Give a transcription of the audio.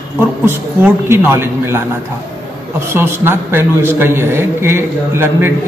और उस कोर्ट की नॉलेज में लाना था। अफसोसनाक पहलू इसका यह है कि लर्नेड।